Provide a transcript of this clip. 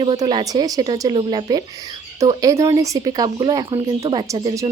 বোতল আছে, সেটা হচ্ছে লুবল্যাপের। তো এই ধরনের সিপি কাপগুলো এখন কিন্তু বাচ্চাদের জন্য।